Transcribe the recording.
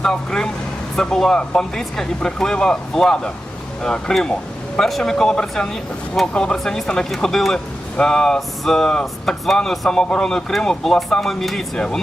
Здав Крим, це була бандитська і брехлива влада Криму. Першими колабораціоністами, які ходили з так званою самообороною Криму, була саме міліція. Вони